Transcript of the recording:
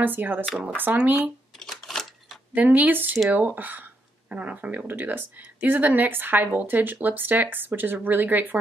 To see how this one looks on me. Then these two, I don't know if I'm able to do this. These are the NYX High Voltage lipsticks, which is a really great